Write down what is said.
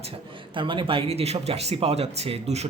আচ্ছা, তার মানে বাইরে যেসব জার্সি পাওয়া যাচ্ছে 200।